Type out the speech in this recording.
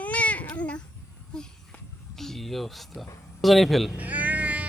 কি অবস্থা, দুজনেই ফেল।